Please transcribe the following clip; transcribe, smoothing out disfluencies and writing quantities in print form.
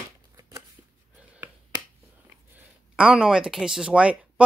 I don't know why the case is white, but